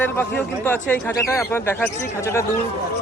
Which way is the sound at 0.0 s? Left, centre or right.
Centre.